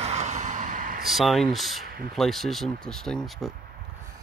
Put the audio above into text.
Signs in places and things, but.